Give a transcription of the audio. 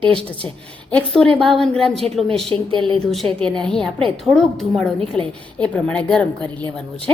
Test છે. 152 ગ્રામ જેટલું મેં શીંગ તેલ લીધું છે. તેને અહીં આપણે થોડોક ધુમાડો નીકળે એ પ્રમાણે ગરમ કરી લેવાનું છે.